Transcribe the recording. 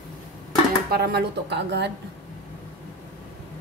Ayan, para maluto kaagad.